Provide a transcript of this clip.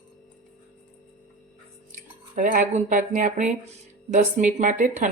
હવે આ ગુંદપાકને આપણે 10 મિનિટ માટે ઠંડુ.